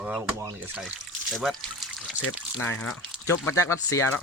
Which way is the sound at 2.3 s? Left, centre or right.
Centre.